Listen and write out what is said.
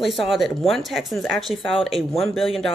Saw that one Texans actually filed a $1 billion